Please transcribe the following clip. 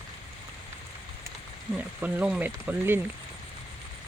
เนี่ยฝนลงเม็ดฝนริน